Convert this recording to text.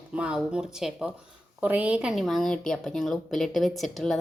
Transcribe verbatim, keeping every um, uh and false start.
മാവ് മുറിച്ചപ്പോൾ കുറേ കണ്ണിമാങ്ങ കിട്ടി. അപ്പം ഞങ്ങൾ ഉപ്പിലിട്ട് വെച്ചിട്ടുള്ളത്.